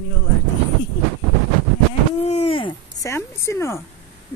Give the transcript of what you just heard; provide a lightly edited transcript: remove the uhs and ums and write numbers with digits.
Diyorlar diye. Sen misin o?